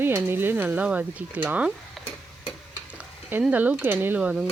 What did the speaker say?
எண்ணெயிலே நல்லா வதக்கிக்கலாம். எந்த அளவுக்கு எண்ணெயில்.